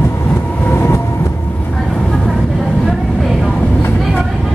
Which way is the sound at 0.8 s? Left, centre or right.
Left.